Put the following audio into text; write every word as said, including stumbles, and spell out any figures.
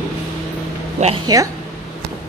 We're here.